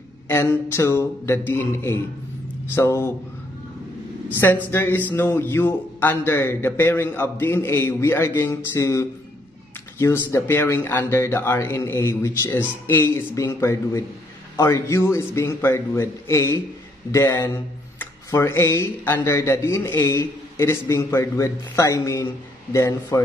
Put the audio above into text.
Into the DNA. So since there is no U under the pairing of DNA, we are going to use the pairing under the RNA, which is A is being paired with, or U is being paired with A. Then for A under the DNA, it is being paired with thymine. Then for